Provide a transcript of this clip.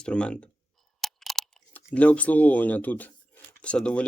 Інструмент. Для обслуговування тут все доволі.